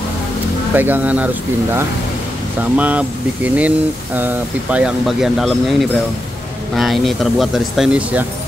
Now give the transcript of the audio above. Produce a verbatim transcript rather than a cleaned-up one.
Pegangan harus pindah, sama bikinin eh, pipa yang bagian dalamnya ini, bro. Nah, ini terbuat dari stainless ya.